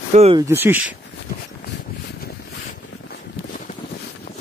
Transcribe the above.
Oi, Jersish.